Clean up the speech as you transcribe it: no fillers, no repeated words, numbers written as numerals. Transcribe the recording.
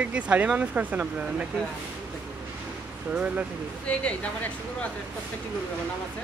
কি সাড়ে মানুষ করছেন আপনারা নাকি ছোটবেলা থেকে? এইটাই যে আমার 100 গরু আছে, প্রত্যেকটি গরু আমার নাম আছে।